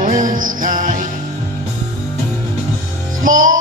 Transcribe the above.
Sky. Small.